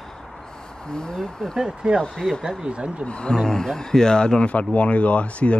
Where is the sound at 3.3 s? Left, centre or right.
Centre.